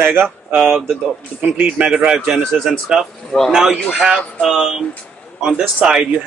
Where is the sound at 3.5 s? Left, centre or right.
Centre.